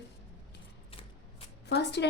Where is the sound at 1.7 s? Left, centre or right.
Left.